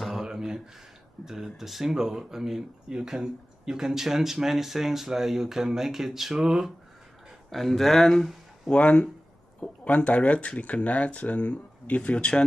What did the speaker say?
I mean, the symbol, I mean, you can change many things, like you can make it true, and then one directly connects, and if you change.